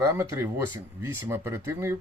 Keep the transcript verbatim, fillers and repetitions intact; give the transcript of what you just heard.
Параметри вісім, вісім оперативної.